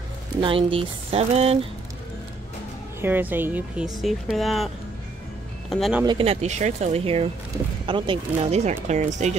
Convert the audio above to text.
97. Here is a UPC for that. And then I'm looking at these shirts over here. I don't think, no, these aren't clearance. They